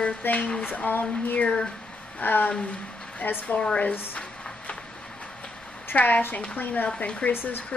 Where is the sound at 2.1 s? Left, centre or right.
Left.